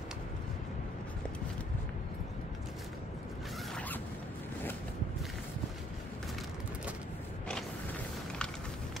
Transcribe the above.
(no speech)